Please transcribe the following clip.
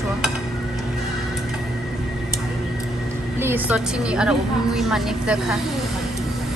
လံာ်စီၤထံန့ၣ် အတအိၣ်မှံမှံမးန့ၣ်သၢခါ.